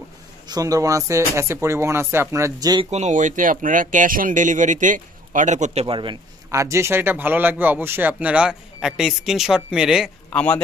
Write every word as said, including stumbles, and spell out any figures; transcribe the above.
সুন্দরবন আছে, এসএ পরিবহন আছে, আপনারা যে কোনো ওয়েতে আপনারা ক্যাশ অন ডেলিভারিতে অর্ডার করতে পারবেন। আর যে শাড়িটা ভালো লাগবে অবশ্যই আপনারা একটা স্ক্রিনশট মেরে আমাদের।